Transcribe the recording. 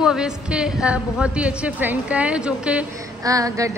अवैस के बहुत ही अच्छे फ्रेंड का है जो कि।